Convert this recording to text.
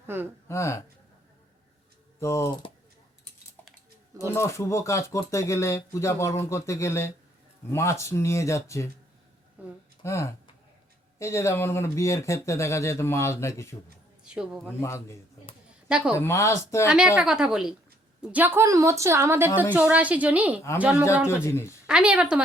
হ্যাঁ, তো কোনো শুভ কাজ করতে গেলে, পূজা পার্বণ করতে গেলে মাছ নিয়ে যাচ্ছে। হ্যাঁ, এই যে যেমন কোনো বিয়ের ক্ষেত্রে দেখা যায় তো মাছ নাকি শুভ, শুভ বলে। মাছ নিয়ে যেতে হবে। দেখো, মাছ তো আমি একটা কথা বলি, যখন মৎস্য আমাদের তো 84 জনই জন্মগ্রহণ করছে। জিনিস। আমি এবার তোমাকে